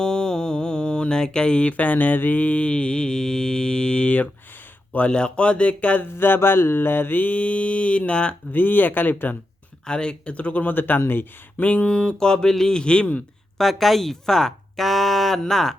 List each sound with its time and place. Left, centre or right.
0.0 s mantra: centre
1.6 s mantra: left
6.1 s mantra: left
8.5 s mantra: left
9.8 s mantra: left
10.3 s mantra: left
11.0 s speech: left
11.5 s mantra: left
13.6 s speech: centre